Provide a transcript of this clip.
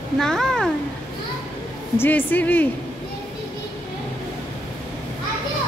না, জেসিবি।